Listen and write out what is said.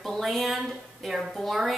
Bland, they're boring.